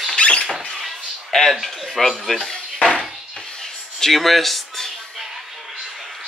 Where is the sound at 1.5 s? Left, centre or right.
Centre.